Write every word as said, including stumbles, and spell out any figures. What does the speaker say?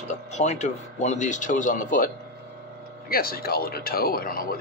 To the point of one of these toes on the foot. I guess you'd call it a toe. I don't know what.